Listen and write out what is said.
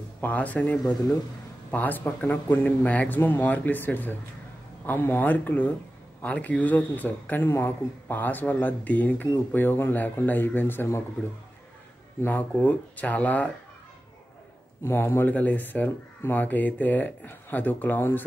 Pass అనే బదులు pass పక్కన కొన్ని మ్యాక్సిమం మార్కులు ఇస్తాడు సార్. ఆ మార్కులు వాళ్ళకి యూజ్ అవుతుంది సార్. కానీ మాకు పాస్ వల్ల దేనికి ఉపయోగం లేకుండా అయిపోయింది సార్. మాకు ఇప్పుడు నాకు చాలా మామూలుగా లేదు సార్. మాకైతే అదొకలా ఉంది.